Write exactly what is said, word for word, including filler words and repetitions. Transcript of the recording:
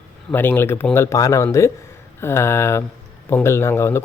மாதிரி எங்களுக்கு பொங்கல் பானை வந்து பொங்கல் நாங்கள் வந்து.